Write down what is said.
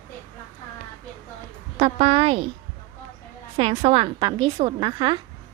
ต่อไป แสงสว่างต่ำที่สุดนะคะ